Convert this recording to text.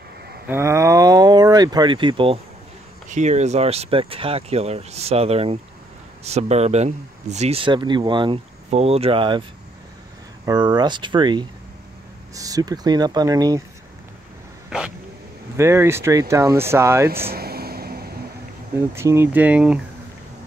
All right, party people. Here is our spectacular Southern Suburban Z71 four-wheel drive, rust-free, super clean up underneath, very straight down the sides, little teeny ding.